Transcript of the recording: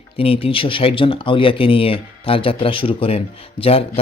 তিনি 360 জন আউলিয়াকে নিয়ে তার যাত্রা শুরু করেন, যার।